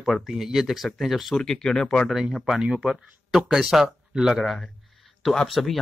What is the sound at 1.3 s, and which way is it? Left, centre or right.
Speech, centre.